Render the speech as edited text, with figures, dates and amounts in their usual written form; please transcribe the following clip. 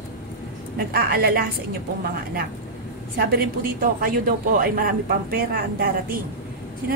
Nag-aalala sa inyo pong mga anak. Sabi rin po dito, kayo daw po ay marami pang pera ang darating.